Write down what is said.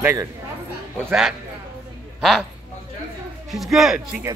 Leggard. What's that? Huh? She's good. She gets.